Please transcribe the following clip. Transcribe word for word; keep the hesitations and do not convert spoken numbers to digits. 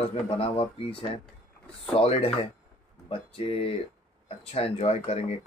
में बना हुआ पीस है, सॉलिड है, बच्चे अच्छा एंजॉय करेंगे।